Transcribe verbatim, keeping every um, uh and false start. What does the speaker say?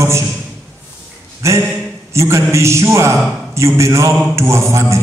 Adoption. Then you can be sure you belong to a family.